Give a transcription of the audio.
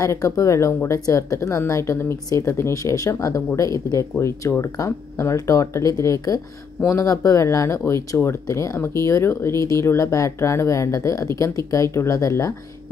അരക്കപ്പ് വെള്ളവും കൂടെ ചേർത്തിട്ട് നന്നായിട്ടൊന്ന് മിക്സ് ചെയ്തതിന് ശേഷം അതും കൂടെ ഇതിലേക്ക് ഒഴിച്ചു കൊടുക്കാം. നമ്മൾ ടോട്ടൽ ഇതിലേക്ക് 3 കപ്പ് വെള്ളമാണ് ഒഴിച്ചു കൊടുത്തിന്. നമുക്ക് ഈ ഒരു രീതിയിലുള്ള ബാറ്ററാണ് വേണ്ടത്, അധികം തിക്കായിട്ടുള്ളതല്ല.